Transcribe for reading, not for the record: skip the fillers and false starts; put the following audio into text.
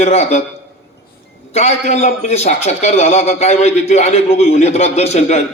राहतात. काय त्यांना म्हणजे साक्षात्कार झाला का काय माहिती, ते अनेक लोक घेऊन येत राहतात दर्शन काय.